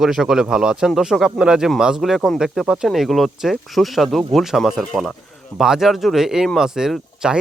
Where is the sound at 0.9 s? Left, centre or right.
Centre.